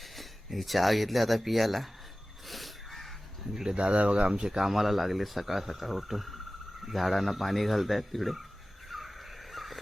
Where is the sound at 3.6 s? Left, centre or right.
Right.